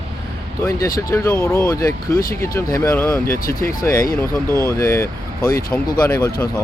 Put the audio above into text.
또 이제 실질적으로 이제 그 시기쯤 되면은 이제 GTX A 노선도 이제 거의 전 구간에 걸쳐서